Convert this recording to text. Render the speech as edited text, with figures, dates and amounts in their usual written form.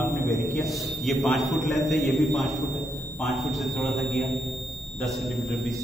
आपने वेरी किया, ये 5 फुट लेंथ है, ये भी 5 फुट है, 5 फुट से थोड़ा सा गया 10 सेंटीमीटर 20।